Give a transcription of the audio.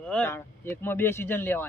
એકમાં બે સીઝન લેવાની.